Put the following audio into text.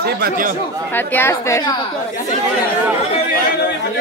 Sí, pateó. Pateaste.